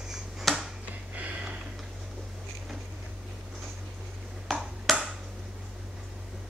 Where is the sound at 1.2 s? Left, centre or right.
Right.